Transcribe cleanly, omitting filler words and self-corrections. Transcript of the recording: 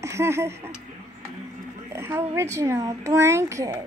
How original. Blanket.